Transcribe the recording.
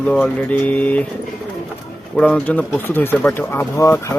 Already উড়ানোর জন্য প্রস্তুত হয়েছে, বাট আবহাওয়া খারাপ।